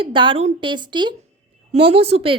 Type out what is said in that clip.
দারুণ টেস্টি মোমো স্যুপের।